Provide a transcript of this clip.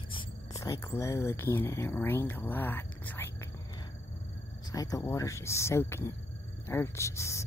It's like low again, and it rained a lot. It's like the water's just soaking. The earth's just